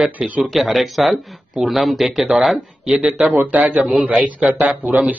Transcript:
थ्रिशूर के हर एक साल पूर्णम डे के दौरान। ये डे तब होता है जब मून राइज करता है पूरम।